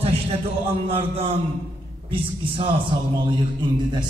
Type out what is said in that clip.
چکله‌دی او آنلاردان، بیز قصاص آلمالی‌ییق ایندی ده.